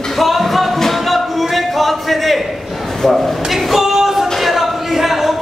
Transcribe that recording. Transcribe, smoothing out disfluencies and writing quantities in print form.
خالصہ گراں دا گرو نے خالصے دے، اکو سچے رب لئی ہے۔